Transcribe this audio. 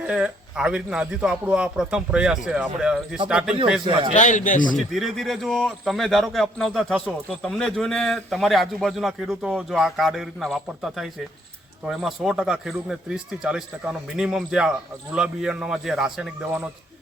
આવી રીતના હજી તો આપણો આ પ્રથમ પ્રયાસ છે, આપણે હજી સ્ટાર્ટિંગ ફેઝમાં છે. પછી ધીરે ધીરે જો તમે ધારો કે અપનાવતા થશો તો તમને જોઈને તમારી આજુબાજુના ખેડૂતો જો આ કાર્ડ એવી રીતના વાપરતા થાય છે તો એમાં 100% ખેડૂતને 30થી 40%નો મિનિમમ જે આ ગુલાબી ઈયળમાં જે રાસાયણિક દવાનો.